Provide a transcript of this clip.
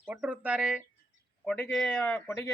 ಕೊಟ್ಟಿರುತ್ತಾರೆ. ಕೊಡುಗೆ.